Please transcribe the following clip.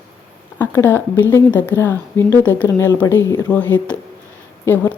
అక్కడ బిల్డింగ్ దగ్గర విండో దగ్గర నిలబడి రోహిత్ ఎవరు.